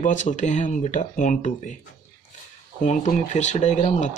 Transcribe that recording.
बात चलते हैं हम बेटा ऑन टू पे। ऑन टू में फिर से डायग्राम बनाते।